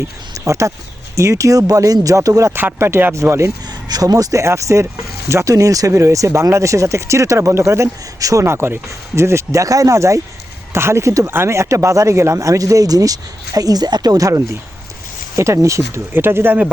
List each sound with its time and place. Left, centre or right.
0.3 s speech: right
2.6 s speech: right
3.7 s speech: right
8.4 s speech: right
16.1 s speech: right